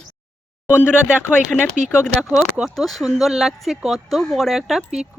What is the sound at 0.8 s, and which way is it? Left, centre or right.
Speech, centre.